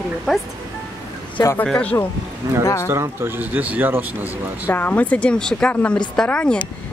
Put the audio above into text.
Крепость. Сейчас Кафе. Покажу. Да. Ресторан тоже здесь, Ярос называется. Да, мы сидим в шикарном ресторане.